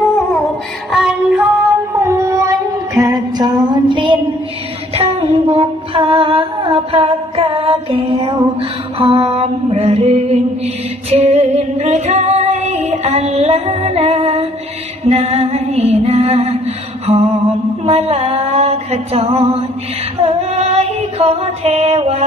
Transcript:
ปอันหอมหวนขจรกลิ่น ทั้งบุปผา ภักกาแก้วหอมระรื่นชื่นฤทัยอันลานา นายนา หอมมาลาขจรเอ้ยขอเทวา